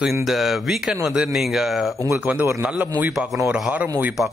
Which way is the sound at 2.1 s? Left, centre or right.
Centre.